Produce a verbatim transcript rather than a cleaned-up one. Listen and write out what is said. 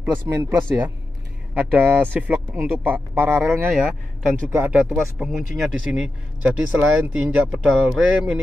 Plus min plus ya. Ada shift lock untuk paralelnya ya, dan juga ada tuas penguncinya di sini. Jadi selain diinjak pedal rem ini.